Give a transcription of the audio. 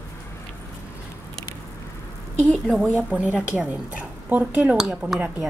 Y lo voy a poner aquí adentro. ¿Por qué lo voy a poner aquí adentro?